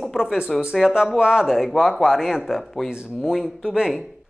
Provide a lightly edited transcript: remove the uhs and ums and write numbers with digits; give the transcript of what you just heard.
Professor, eu sei a tabuada, é igual a 40. Pois muito bem.